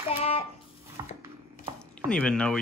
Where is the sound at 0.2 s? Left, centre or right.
Centre.